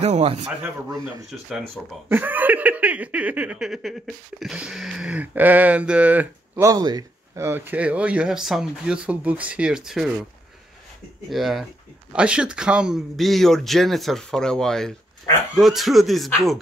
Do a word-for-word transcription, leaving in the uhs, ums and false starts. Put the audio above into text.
Don't want. I'd have a room that was just dinosaur bones. You know? And uh, lovely. Okay. Oh, you have some beautiful books here too. Yeah. I should come be your janitor for a while. Go through these books.